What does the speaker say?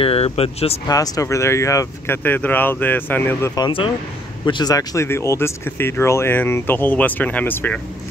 But just past over there you have Catedral de San Ildefonso, which is actually the oldest cathedral in the whole Western Hemisphere.